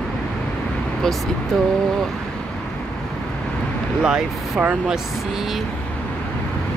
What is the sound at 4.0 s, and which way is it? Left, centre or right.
Speech, centre.